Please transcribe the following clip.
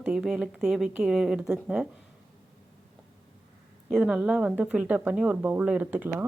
தேவைக்கு எடுத்துக்கங்க. இது நல்லா வந்து ஃபில்டர் பண்ணி ஒரு பவுலில் எடுத்துக்கலாம்.